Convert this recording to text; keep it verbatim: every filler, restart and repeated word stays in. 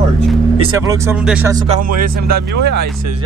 E você falou que se eu não deixasse o carro morrer, você me dá mil reais. Você já...